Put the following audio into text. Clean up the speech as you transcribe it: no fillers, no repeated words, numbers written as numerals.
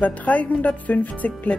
Über 350 Plätze.